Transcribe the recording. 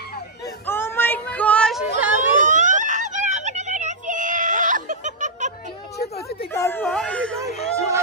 Oh my gosh, she's having. She goes, you think I'm wrong?